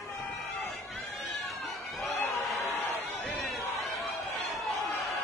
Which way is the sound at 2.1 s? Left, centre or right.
Left.